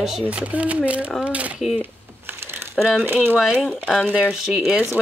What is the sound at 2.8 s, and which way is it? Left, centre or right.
Speech, centre.